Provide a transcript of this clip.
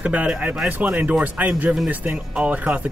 About it. I just want to endorse, I have driven this thing all across the